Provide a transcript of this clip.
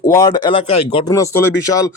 Word এলাকায়। ঘটনাস্থলে বিশাল